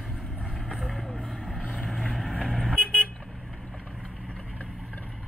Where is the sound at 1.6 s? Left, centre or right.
Left.